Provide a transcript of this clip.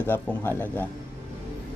Pong halaga.